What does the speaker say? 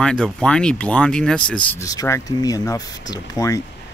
The whiny blondiness is distracting me enough to the point.